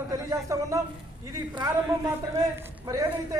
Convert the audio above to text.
తెలియజేస్తా ఉన్నాం. ఇది ప్రారంభం మాత్రమే. మరి ఏదైతే